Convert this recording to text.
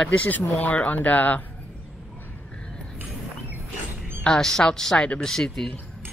But this is more on the south side of the city.